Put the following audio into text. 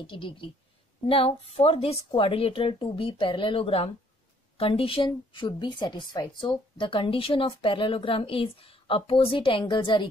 Degree. Now for this quadrilateral to be parallelogram, condition should be satisfied. So the condition of parallelogram is opposite angles are